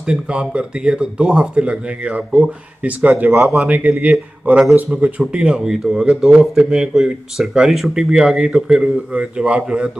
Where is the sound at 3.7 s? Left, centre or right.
Right; by 9.0 s centre.